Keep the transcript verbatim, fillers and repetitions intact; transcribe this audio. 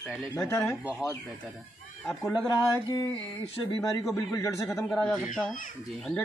पहले बेहतर है, बहुत बेहतर है। आपको लग रहा है कि इससे बीमारी को बिल्कुल जड़ से ख़त्म करा जा सकता है? जी। हंड्रेड।